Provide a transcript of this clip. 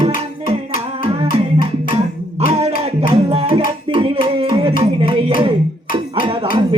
அட கல்லகத்தில் வேதினையை அடதான்.